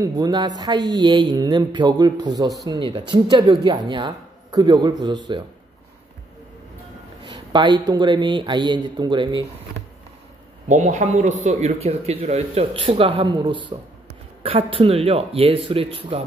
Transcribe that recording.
문화 사이에 있는 벽을 부쉈습니다. 진짜 벽이 아니야. 그 벽을 부쉈어요. by 동그라미, ing 동그라미, 뭐뭐 함으로써 이렇게 해석해 주라 했죠. 추가함으로써. 카툰을요, 예술에 추가.